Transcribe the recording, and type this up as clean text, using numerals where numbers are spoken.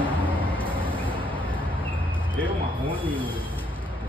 Eu, Marrone.